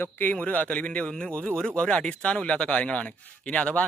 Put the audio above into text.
ഇതൊക്കെയും ഒരു തെളിവിന്റെ ഒരു അടിസ്ഥാനമില്ലാത്ത കാര്യങ്ങളാണ്. ഇനി അഥവാ